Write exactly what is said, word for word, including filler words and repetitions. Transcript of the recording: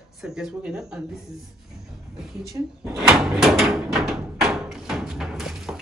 So just woken up, and this is the kitchen.